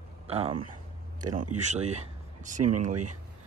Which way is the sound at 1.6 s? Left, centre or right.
Right.